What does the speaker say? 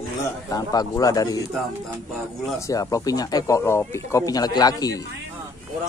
Tanpa gula dari hitam, tanpa gula. Siap, kopinya kopinya laki-laki.